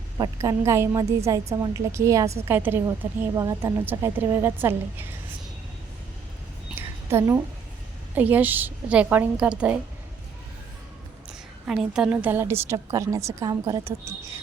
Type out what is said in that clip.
पटकन घाईमध्ये जायचं म्हटलं की हे असंच काहीतरी होतं. आणि हे बघा, तनूचं काहीतरी वेगळंच चाललं आहे. तनू, यश रेकॉर्डिंग करतो आहे आणि तनू त्याला डिस्टर्ब करण्याचं काम करत होती.